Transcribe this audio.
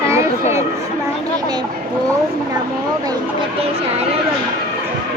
Hi friends, మాకి ఓం నమో వెంకటేశాయ.